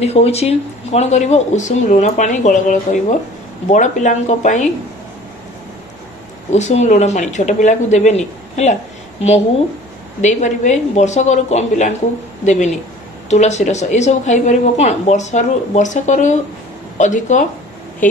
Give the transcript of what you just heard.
ହେଉଛି କ'ଣ କରିବ? ଉଷୁମ ଲୁଣ ପାଣି ଗଳଗଳ କରିବ। ବଡ଼ ପିଲାଙ୍କ ପାଇଁ ଉଷୁମ ଲୁଣ ପାଣି, ଛୋଟ ପିଲାକୁ ଦେବେନି, ହେଲା। ମହୁ ଦେଇପାରିବେ, ବର୍ଷକରୁ କମ୍ ପିଲାଙ୍କୁ ଦେବେନି। ତୁଳସୀ ରସ ଏସବୁ ଖାଇପାରିବ। କ'ଣ ବର୍ଷକରୁ ଅଧିକ।